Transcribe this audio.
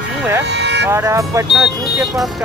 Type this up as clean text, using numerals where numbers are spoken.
जू है और पटना जू के पास।